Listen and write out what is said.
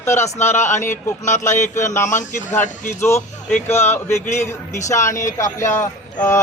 तर असणारा आणि एक कोकणातला एक नामांकित घाट की जो एक वेगळी दिशा आणि एक आपल्या.